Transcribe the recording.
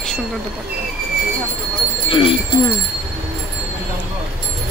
সুন্দর দোপাট্টা।